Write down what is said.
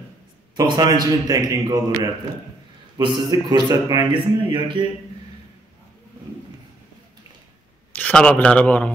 90-minutdan keyin gol uryapti. Bu sizni ko'rsatmangizmi yoki sabablari bormi?